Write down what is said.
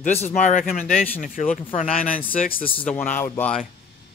This is my recommendation. If you're looking for a 996, this is the one I would buy.